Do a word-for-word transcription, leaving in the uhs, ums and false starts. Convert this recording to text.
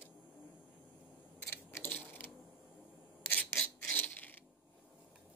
(no speech)